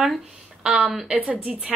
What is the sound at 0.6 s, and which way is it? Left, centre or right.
Speech, centre.